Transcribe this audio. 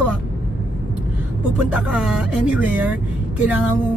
Pupunta ka anywhere, kailangan mo.